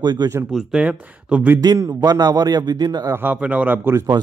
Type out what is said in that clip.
कोई क्वेश्चन पूछते हैं तो with in 1 our या with in half an hour आपको रिस्पॉन्स।